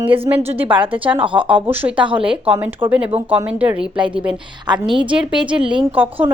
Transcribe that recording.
Engagement যদি বাড়াতে চান অবশ্যই তাহলে কমেন্ট করবেন এবং কমেন্টের রিপ্লাই দিবেন। আর নিজের পেজের লিঙ্ক কখনো